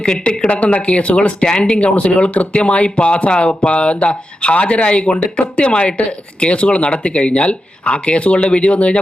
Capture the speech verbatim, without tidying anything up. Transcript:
കെട്ടിക്കിടക്കുന്ന കേസുകൾ സ്റ്റാൻഡിംഗ് കൗൺസിലുകൾ കൃത്യമായി പാസ്സാ എന്താ ഹാജരായിക്കൊണ്ട് കൃത്യമായിട്ട് കേസുകൾ നടത്തി കഴിഞ്ഞാൽ ആ കേസുകളുടെ വിധി വന്നു കഴിഞ്ഞാൽ.